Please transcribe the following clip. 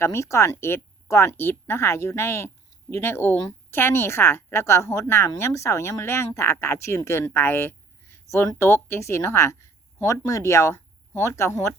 ก็มีก้อนอิฐเนาะค่ะอยู่ในโอ่งแค่นี้ค่ะ แล้วก็รดน้ำยามเช้ายามแลงถ้าอากาศชื้นเกินไป ฝนตกจั่งซี้เนาะค่ะ หดมื้อเดียว หดก็หด